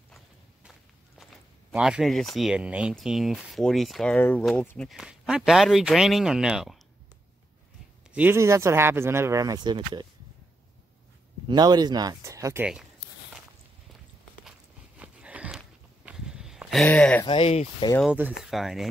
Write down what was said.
Watch me just see a 1940s car roll through. My battery draining or no? Usually that's what happens whenever I'm at cemetery. No, it is not. Okay. If I fail to find